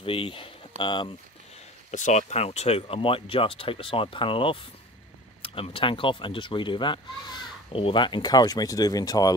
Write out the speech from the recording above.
The side panel too. I might just take the side panel off and the tank off and just redo that. Or will that encourage me to do the entire